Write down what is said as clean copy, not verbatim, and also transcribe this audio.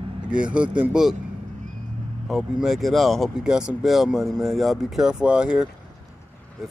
Get hooked and booked. Hope you make it out. Hope you got some bail money, man. Y'all be careful out here. If